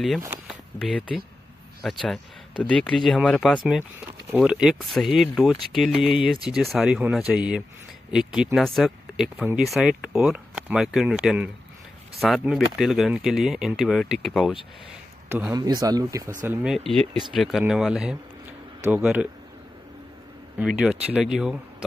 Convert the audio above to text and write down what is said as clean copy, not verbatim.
लिए बेहद ही अच्छा है। तो देख लीजिए हमारे पास में, और एक सही डोज के लिए ये चीज़ें सारी होना चाहिए, एक कीटनाशक, एक फंगिसाइड और माइक्रोन्यूट्रिएंट, साथ में बैक्टीरियल ग्रहण के लिए एंटीबायोटिक के पाउच। तो हम इस आलू की फसल में ये स्प्रे करने वाले हैं। तो अगर वीडियो अच्छी लगी हो तो।